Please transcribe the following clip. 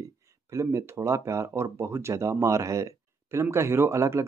Film में थोड़ा प्यार और बहुत ज़्यादा मार है। फिल्म का हीरो अलग अलग।